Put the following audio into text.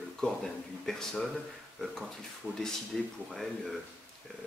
Le corps d'une personne, quand il faut décider pour elle.